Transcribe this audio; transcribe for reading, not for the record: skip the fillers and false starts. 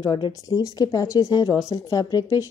Embroidered sleeves के patches हैं raw silk fabric पे।